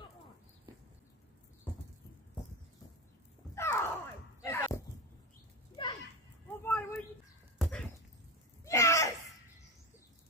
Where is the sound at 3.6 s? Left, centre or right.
Centre.